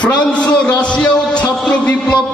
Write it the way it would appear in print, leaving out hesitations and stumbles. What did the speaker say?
France o Russia o chhatro Biplab.